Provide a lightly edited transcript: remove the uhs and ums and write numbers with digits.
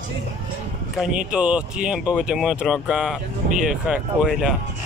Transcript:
Cañito dos tiempos que te muestro acá, vieja escuela.